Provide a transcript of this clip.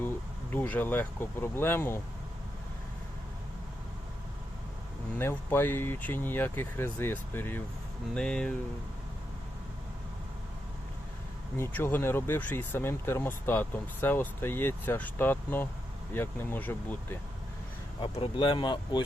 Дуже легко проблему, не впаюючи ніяких резисторів, нічого не робивши із самим термостатом. Все остається штатно, як не може бути. А проблема ось.